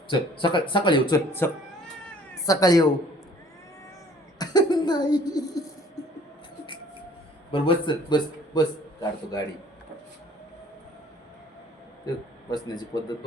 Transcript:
चल, सकाळी सकाळी येऊ, चल सकाळी येऊ. नाही बरं, बस, चल, बस बस, काढतो गाडी. चल, बसण्याची पद्धत.